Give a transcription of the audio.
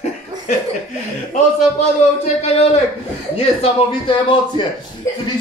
Osa padła, uciekaj, Olek! Niesamowite emocje!